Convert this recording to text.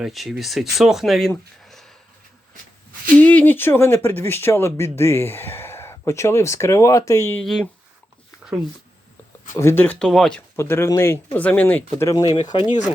Речі, висить, сохне він. І нічого не предвіщало біди. Почали вскривати її, щоб відрихтувати подривний, ну, замінити подривний механізм.